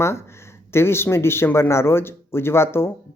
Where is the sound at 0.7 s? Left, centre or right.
Left.